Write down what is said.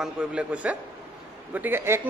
কৰিবলৈ কৈছে। গতিকে 1।